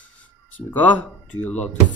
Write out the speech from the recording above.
됐습니까? Do you love to